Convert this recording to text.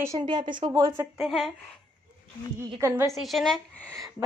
भी आप इसको बोल सकते हैं, ये कन्वर्सेशन है।